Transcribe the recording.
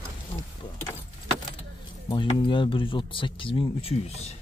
Hoppa. Mashina yurgani 138 300.